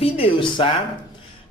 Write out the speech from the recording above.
Videyo sa.